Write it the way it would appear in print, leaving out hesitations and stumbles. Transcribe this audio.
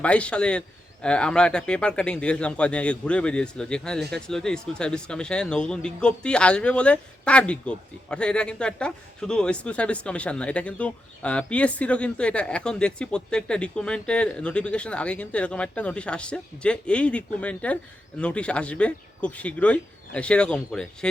22 সালের আমরা একটা পেপার কাটিং দেখেছিলাম কয়েকদিন আগে ঘুরে বেরিয়েছিল, যেখানে লেখা ছিল যে স্কুল সার্ভিস কমিশনের নতুন বিজ্ঞপ্তি আসবে বলে তার বিজ্ঞপ্তি। অর্থাৎ এটা কিন্তু একটা শুধু school service commission না, এটা কিন্তু পিএসসিরও কিন্তু এটা এখন দেখছি প্রত্যেকটা রিক্রুটমেন্টের নোটিফিকেশন আগে কিন্তু এরকম একটা নোটিশ আসছে যে এই রিক্রুটমেন্টের নোটিশ আসবে খুব শীঘ্রই, সেরকম করে।